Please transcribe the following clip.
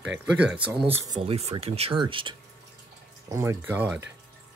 Bank. Look at that. It's almost fully freaking charged. Oh my God.